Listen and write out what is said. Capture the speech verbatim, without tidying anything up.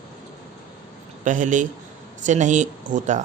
पहले से नहीं होता।